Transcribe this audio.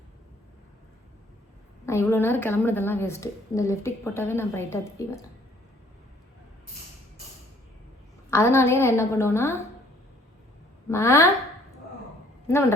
நான் இவ்வளோ நேரம் கிளம்புனதெல்லாம் வேஸ்ட்டு. இந்த லிப்ஸ்டிக் போட்டாவே நான் பிரைட்டாக தெரிவேன். அதனாலேயே நான் என்ன பண்ணுவேன்னா, மா என்ன பண்ணுற?